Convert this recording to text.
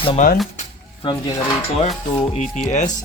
Naman, from generator to ATS.